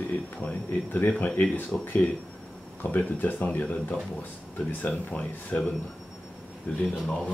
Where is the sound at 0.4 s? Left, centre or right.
Left.